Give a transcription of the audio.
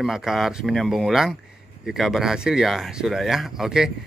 Maka harus menyambung ulang. Jika berhasil ya sudah ya. Oke.